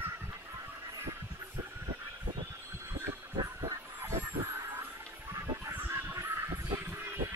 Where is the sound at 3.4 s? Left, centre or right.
Right.